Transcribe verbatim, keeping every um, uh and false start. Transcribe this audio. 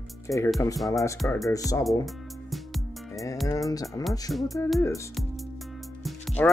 Okay, here comes my last card. There's Sobble. And I'm not sure what that is. All right.